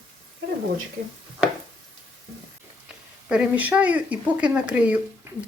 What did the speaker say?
Грибочки. Перемішаю і поки накрию.